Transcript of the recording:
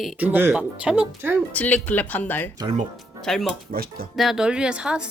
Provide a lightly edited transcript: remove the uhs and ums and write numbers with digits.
주먹밥. 잘 먹. 칠리 crab 한 달. 잘 먹. 잘 먹. 맛있다. 내가 널 위해 사왔어.